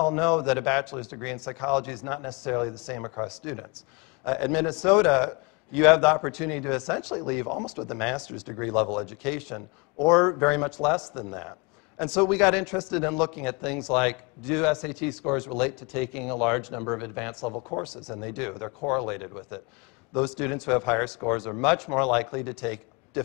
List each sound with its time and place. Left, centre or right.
0.0 s speech: centre